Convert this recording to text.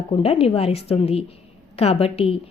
కాకుండా నివారిస్తుంది. కాబట్టి.